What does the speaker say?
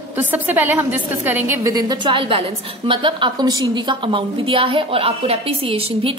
तो सबसे पहले हम डिस्कस करेंगे with in the trial balance, मतलब आपको मशीनरी का अमाउंट भी दिया है और आपको डेप्रिसिएशन भी।